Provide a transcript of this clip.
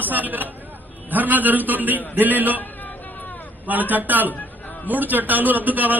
మాసాలుగా ధర్నా జరుగుతుంది ఢిల్లీలో. వాళ్ళ చట్టాలు, 3 చట్టాలు రద్దు కావాలి.